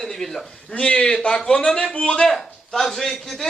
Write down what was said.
Не вільно. Ні, так воно не буде. Так же, як і ти.